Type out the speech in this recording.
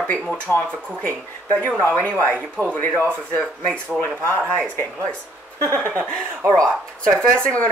A bit more time for cooking, but you'll know anyway. You pull the lid off if the meat's falling apart. Hey, it's getting close. Alright, so first thing we're going